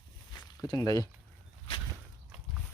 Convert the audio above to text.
คือจังได